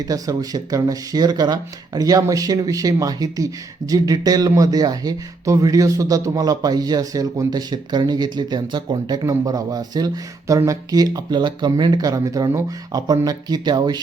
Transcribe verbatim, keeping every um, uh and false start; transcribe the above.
त्या सर्व शेतकऱ्यांना शेअर करा आणि या मशीनविषयी माहिती जी डिटेलमध्ये आहे तो व्हिडिओसुद्धा तुम्हाला पाहिजे असेल, कोणत्या शेतकऱ्यांनी घेतली, त्यांचा कॉन्टॅक्ट नंबर हवा असेल तर नक्की आपल्याला कमेंट करा मित्रांनो. आपण नक्की त्याविषयी.